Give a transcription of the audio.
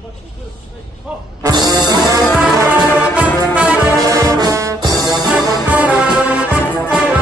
(no speech)